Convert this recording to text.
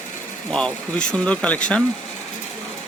Wow, খুবই সুন্দর collection.